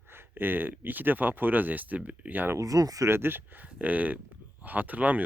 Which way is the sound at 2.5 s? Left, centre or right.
Right.